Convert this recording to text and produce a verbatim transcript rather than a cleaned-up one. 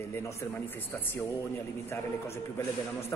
Le nostre manifestazioni, a limitare le cose più belle della nostra.